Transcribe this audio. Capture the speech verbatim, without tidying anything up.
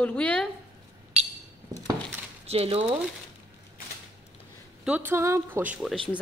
الگوی جلو، دو تا هم پشت برش می‌زنم.